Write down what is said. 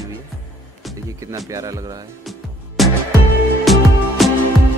हुई है। देखिए कितना प्यारा लग रहा है।